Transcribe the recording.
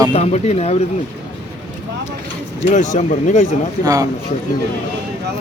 तांबटी नाही, ॲव्हरेज नाही. जिकडं 100 निघायचे ना तिकडं 50 60 निघायचे.